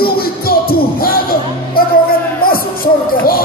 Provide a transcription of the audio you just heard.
You will go to heaven. Engkau akan masuk surga.